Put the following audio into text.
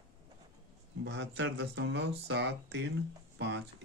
72.735।